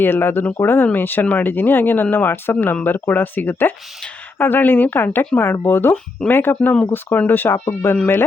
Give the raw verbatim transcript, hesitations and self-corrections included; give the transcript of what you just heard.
ಎಲ್ಲದನ್ನು ಕೂಡ ನಾನು ಮೆನ್ಷನ್ ಮಾಡಿದ್ದೀನಿ. ಹಾಗೆ ನನ್ನ ವಾಟ್ಸಪ್ ನಂಬರ್ ಕೂಡ ಸಿಗುತ್ತೆ, ಅದರಲ್ಲಿ ನೀವು ಕಾಂಟ್ಯಾಕ್ಟ್ ಮಾಡ್ಬೋದು. ಮೇಕಪ್ನ ಮುಗಿಸ್ಕೊಂಡು ಶಾಪಿಗೆ ಬಂದಮೇಲೆ.